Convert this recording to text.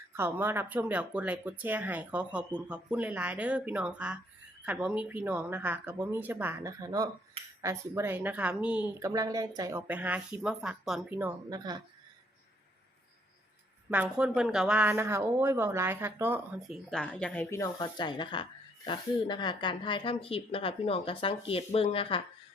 เขามารับชมแล้วกดไลค์กดแชร์ให้ขอขอบคุณขอบคุณหลายๆเด้อพี่น้องค่ะคันบ่มีพี่น้องนะคะก็บ่มีชบานะคะเนาะอาจสิบ่ได้นะคะ มีกำลังแรงใจออกไปหาคลิปมาฝากตอนพี่น้องนะคะ บางคนเพิ่นก็ว่านะคะ โอ้ยเว้าหลายคักเนาะจั่งซี้ก็อยากให้พี่น้องเข้าใจนะคะ ก็คือนะคะ การถ่ายทำคลิปนะคะ พี่น้องก็สังเกตเบิ่งนะคะ